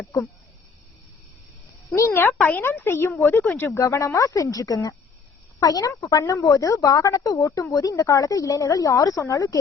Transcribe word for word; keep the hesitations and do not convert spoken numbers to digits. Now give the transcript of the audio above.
நீங்க பயணம் செய்யும் போது கொஞ்சம் கவனமா செஞ்சுக்குங்க. பயணம் பண்ணும்போது வாகனத்தை ஓட்டும் போது இந்த காலத்து இளைஞர்கள் யாரு சொன்னாலும்.